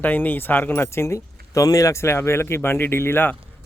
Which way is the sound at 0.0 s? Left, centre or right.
Left.